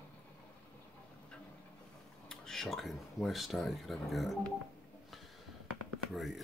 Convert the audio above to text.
Shocking. Worst start you could ever get. 3.